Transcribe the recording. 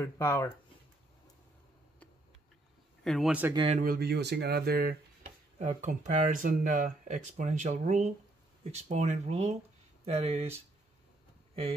Power. And once again, we'll be using another comparison exponential rule, exponent rule, that is a